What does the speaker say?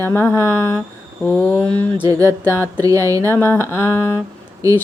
నమః. ఓం జగద్ధాత్ర్యై నమః. ఈ.